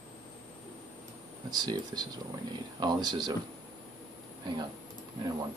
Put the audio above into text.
Let's see if this is what we need. Oh, this is a, hang on, I don't want